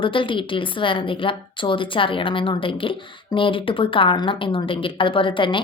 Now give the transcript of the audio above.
കൂടുതൽ ഡീറ്റെയിൽസ് വേറെ എന്തെങ്കിലും ചോദിച്ചറിയണമെന്നുണ്ടെങ്കിൽ, നേരിട്ട് പോയി കാണണം എന്നുണ്ടെങ്കിൽ, അതുപോലെ തന്നെ.